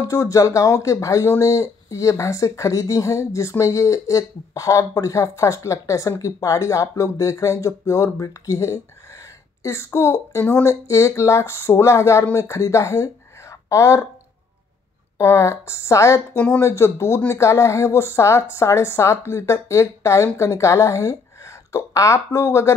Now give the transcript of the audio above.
जो जलगांव के भाइयों ने ये भैंसें खरीदी हैं, जिसमें ये एक बहुत बढ़िया फर्स्ट लैक्टेशन की पाड़ी आप लोग देख रहे हैं जो प्योर ब्रीड की है, इसको इन्होंने 1,16,000 में ख़रीदा है। और शायद उन्होंने जो दूध निकाला है वो 7-7.5 लीटर एक टाइम का निकाला है। तो आप लोग अगर